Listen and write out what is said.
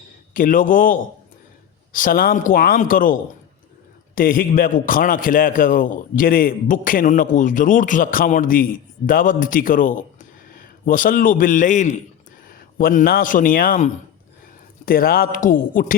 کہ لوگو، سلام کوں عام کرو تے ہک ٻئے کوں کھاݨا کھلایا کرو، جیڑھے بکھے ہن انہاں کوں ضرور تساں کھاوݨ دی دعوت ݙتی کرو۔ وصلوا باللیل والناس نیام، تے رات کوں اٹھی۔